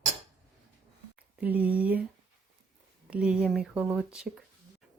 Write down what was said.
Тліє, тліє мій холодчик.